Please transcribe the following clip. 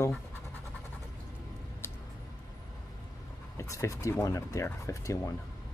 It's 51 up there, 51.